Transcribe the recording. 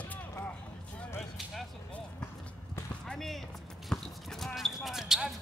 I mean, get mine, get mine.